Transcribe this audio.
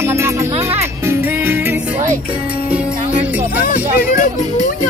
Makan, makan, makan. Woi, jangan kok. Ini udah bumbunya.